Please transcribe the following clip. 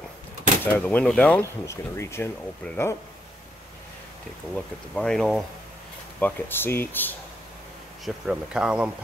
Since I have the window down, I'm just going to reach in, open it up, take a look at the vinyl, bucket seats, shifter on the column.